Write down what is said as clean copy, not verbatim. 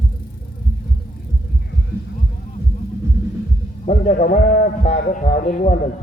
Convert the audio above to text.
มันจะเข้ามาปลาขาวๆ นวลๆ นั่น